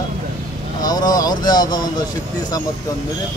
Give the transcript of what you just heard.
ಅವ್ರದ್ದೇ ಆದ ಒಂದು ಶಕ್ತಿ ಸಾಮರ್ಥ್ಯವನ್ನು ಮೀರಿ.